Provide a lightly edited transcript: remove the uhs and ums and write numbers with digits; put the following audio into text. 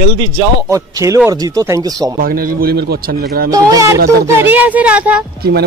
जल्दी जाओ और खेलो और जीतो। Thank you so much. भागने की बोली मेरे को अच्छा नहीं लग रहा है, तो यार तू कर ही ऐसे रहा था कि मैंने।